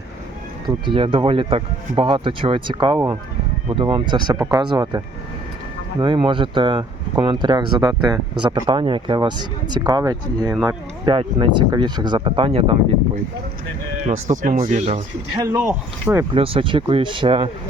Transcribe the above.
Тут є доволі так багато чого цікавого. Буду вам це все показувати. Ну і можете в коментарях задати запитання, яке вас цікавить, і на 5 найцікавіших запитань я дам відповідь в наступному відео. Hello. Ну і плюс очікую ще.